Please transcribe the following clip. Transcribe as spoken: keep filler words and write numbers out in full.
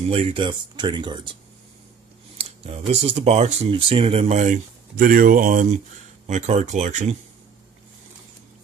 Lady Death trading cards. Now this is the box, and you've seen it in my video on my card collection.